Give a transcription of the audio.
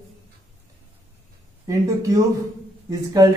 into cube is equal.